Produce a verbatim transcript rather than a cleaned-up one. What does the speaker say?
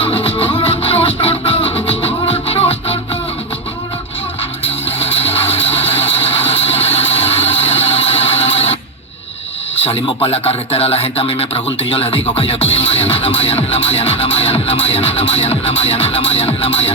Salimos pa' la carretera, la gente a mí me pregunta y yo le digo que yo estoy en Marianela, Marianela, Marianela, Marianela, Marianela, Marianela, Marianela, Marianela, Marianela.